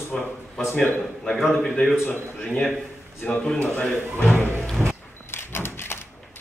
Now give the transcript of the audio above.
Посмертно. Награда передается жене Зинатуллиной Наталье Владимировне.